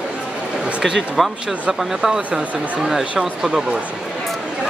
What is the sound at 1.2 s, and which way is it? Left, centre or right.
Speech, centre.